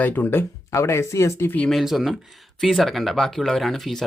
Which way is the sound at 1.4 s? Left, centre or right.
Left.